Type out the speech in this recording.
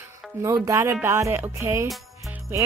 No doubt about it, okay?